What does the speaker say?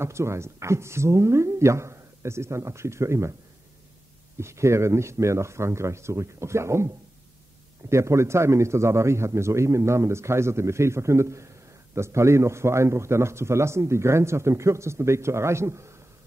Abzureisen. Gezwungen? Ja, es ist ein Abschied für immer. Ich kehre nicht mehr nach Frankreich zurück. Und warum? Der Polizeiminister Savary hat mir soeben im Namen des Kaisers den Befehl verkündet, das Palais noch vor Einbruch der Nacht zu verlassen, die Grenze auf dem kürzesten Weg zu erreichen.